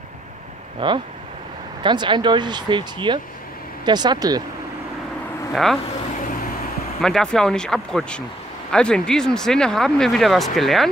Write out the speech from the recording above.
Ja, ganz eindeutig fehlt hier der Sattel. Ja, man darf ja auch nicht abrutschen. Also in diesem Sinne haben wir wieder was gelernt.